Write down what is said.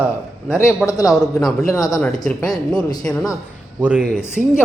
நிறைய படத்தில் அவருக்கு நான் வில்லனாக தான் நடிச்சிருப்பேன். இன்னொரு விஷயம் என்னென்னா, ஒரு சிங்க.